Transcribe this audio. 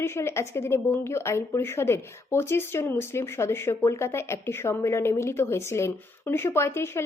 সালে আজকের দিনে বঙ্গীয় আইন পরিষদের 25 জন মুসলিম সদস্য কলকাতায় একটি সম্মেলনে মিলিত হয়েছিলেন। 1935 সালে।